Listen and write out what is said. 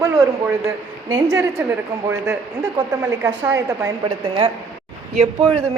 வரும் பொழுது, நெஞ்செரிச்சல் இருக்கும் பொழுது இந்த கொத்தமல்லி கஷாயத்தை பயன்படுத்துங்க. எப்பொழுதுமே.